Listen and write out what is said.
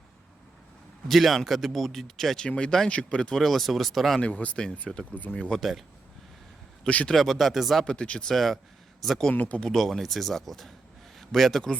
Ділянка, де був дитячий майданчик, перетворилася в ресторан і в гостиницю, я так розумію, в готель. То ще треба дати запити, чи це законно побудований цей заклад. Бо я так розумію,